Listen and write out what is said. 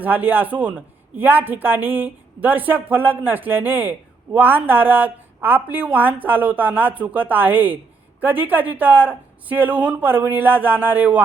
झाली असून या ठिकाणी दर्शक फलक नसल्याने वाहनधारक आपली वाहन चालवताना चुकत आहेत. कधीकधी तर सेलूहून परभणीला जाणारे वाहन.